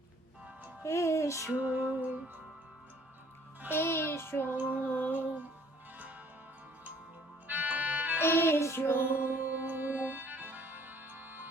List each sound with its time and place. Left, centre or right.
0.8 s music: left
1.5 s music: right
3.7 s music: left
4.9 s music: left
5.1 s music: right
7.4 s music: right
8.2 s music: left
9.0 s music: right